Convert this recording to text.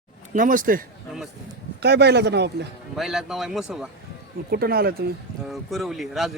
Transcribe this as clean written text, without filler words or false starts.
नमस्ते. नमस्ते. काय बैलाचं नाव आपल्या? बैलाचं नाव आहे मसोबा. कुठून आला तुम्ही? कुरवली राजू.